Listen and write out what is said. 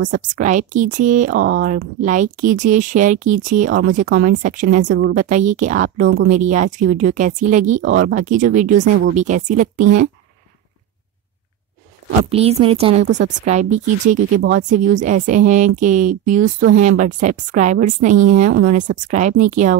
Subscribe कीजिए और like कीजिए, शेयर कीजिए और मुझे कमेंट सेक्शन में ज़रूर बताइए कि आप लोगों को मेरी आज की वीडियो कैसी लगी और बाकी जो वीडियोस हैं वो भी कैसी लगती हैं। और प्लीज़ मेरे चैनल को सब्सक्राइब भी कीजिए, क्योंकि बहुत से व्यूज़ ऐसे हैं कि व्यूज़ तो हैं बट सब्सक्राइबर्स नहीं हैं, उन्होंने सब्सक्राइब नहीं किया।